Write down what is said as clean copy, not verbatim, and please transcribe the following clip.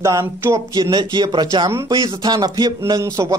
ដានជាប់ជានិច្ចជាប្រចាំពីស្ថានភាពនិងសុវ